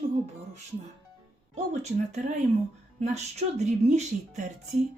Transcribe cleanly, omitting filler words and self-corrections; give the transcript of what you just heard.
Борошна. Овочі натираємо на що дрібнішій терці.